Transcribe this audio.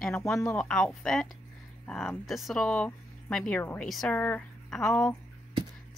And one little outfit. This little might be a racer owl.